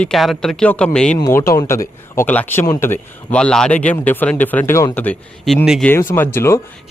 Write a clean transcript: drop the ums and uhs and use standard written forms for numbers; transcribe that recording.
క్యారెక్టర్కి ఒక main motto ఉంటుంది, ఒక లక్ష్యం ఉంటుంది. వాళ్ళు ఆడే గేమ్ డిఫరెంట్ డిఫరెంట్గా ఉంటుంది. ఇన్ని గేమ్స్ మధ్యలో.